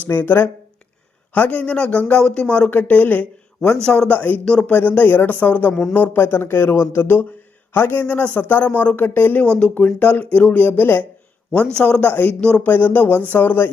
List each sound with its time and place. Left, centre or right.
0.1 s speech: left
1.3 s a man's voice: left
2.6 s speech: left
3.6 s a man's voice: centre
4.1 s speech: left
4.4 s a man's voice: centre
4.7 s speech: left
8.0 s a man's voice: left
9.4 s a man's voice: left
9.7 s speech: left
11.7 s a man's voice: left
12.4 s a man's voice: centre
12.6 s speech: left